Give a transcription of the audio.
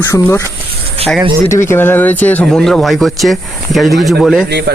সুন্দর। এখানে CCTV camera রয়েছে, সব বন্ধুরা ভয় করছে কেউ যদি কিছু বলে।